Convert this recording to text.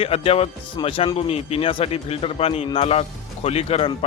अद्ययावत स्मशानभूमी, पिण्यासाठी फिल्टर पाणी, नाला खोलीकरण.